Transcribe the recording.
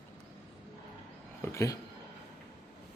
Okay.